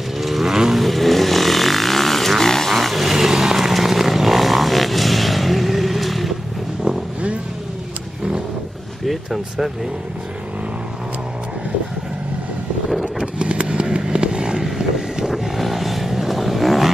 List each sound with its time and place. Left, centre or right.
0.2 s vehicle: centre
9.0 s vehicle: centre
13.0 s vehicle: right
15.3 s vehicle: centre